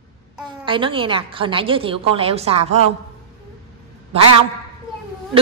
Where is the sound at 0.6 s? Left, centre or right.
Centre.